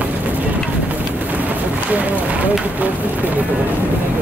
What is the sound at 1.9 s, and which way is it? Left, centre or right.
Run, right.